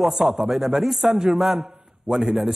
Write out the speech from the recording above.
الوساطة بين باريس سان جيرمان والهلال.